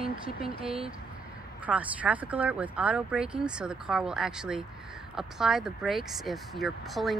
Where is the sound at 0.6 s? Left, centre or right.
Centre.